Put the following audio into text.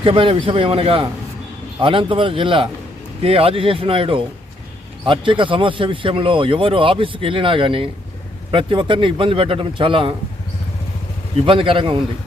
ముఖ్యమైన విషయం ఏమనగా, అనంతపురం జిల్లా కె ఆదిశేషనాయుడు అర్చక సమస్య విషయంలో ఎవరు ఆఫీసుకు వెళ్ళినా కానీ ప్రతి ఒక్కరిని ఇబ్బంది పెట్టడం చాలా ఇబ్బందికరంగా ఉంది.